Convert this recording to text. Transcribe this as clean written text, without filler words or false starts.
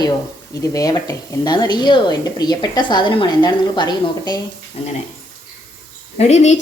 അയ്യോ, ഇത് വേവട്ടെ. എന്താണെന്നറിയോ? എന്റെ പ്രിയപ്പെട്ട സാധനമാണ്. എന്താണ് നിങ്ങൾ പറയൂ നോക്കട്ടെ. അങ്ങനെ എടി നീ.